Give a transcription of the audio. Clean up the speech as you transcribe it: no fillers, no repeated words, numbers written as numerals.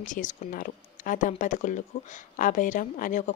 చేసుకున్నారు. ఆ దంపతులకు అభయరామ్ అనే ఒక.